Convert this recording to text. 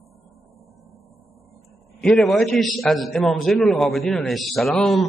این روایتی است از امام زین العابدین علیه السلام.